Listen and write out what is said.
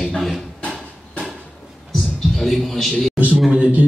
Asante. Karibu mwanasheria. Mheshimiwa Mwenyekiti.